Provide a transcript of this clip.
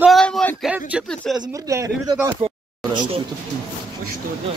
To je moje kemp čepice, zmrde. Kdyby to tam. Už to.